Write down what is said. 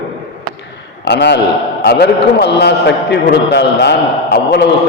ஆனால் அதற்கும் அல்லாஹ் சக்தி கொடுத்தால்தான் அவ்வளவு.